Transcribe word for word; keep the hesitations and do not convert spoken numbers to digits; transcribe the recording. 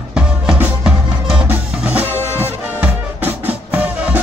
(no speech)